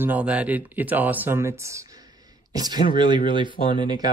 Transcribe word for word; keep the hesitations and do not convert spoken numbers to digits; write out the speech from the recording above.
And all that. It, it's awesome. It's, it's been really, really fun, and it got